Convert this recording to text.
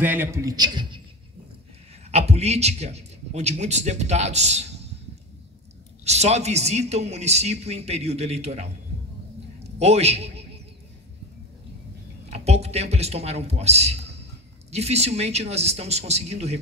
Velha política. A política onde muitos deputados só visitam o município em período eleitoral. Hoje, há pouco tempo eles tomaram posse. Dificilmente nós estamos conseguindo